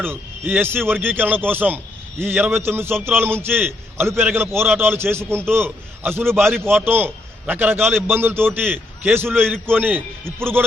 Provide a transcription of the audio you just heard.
ఈ ఎస్సీ వర్గీకరణ కోసం ఈ 29 సంవత్సరాల నుంచి అలుపెరగిన పోరాటాలు చేసుకుంటూ అసలు బారిపోవటం, రకరకాల ఇబ్బందులతోటి కేసుల్లో ఇరుక్కొని ఇప్పుడు కూడా.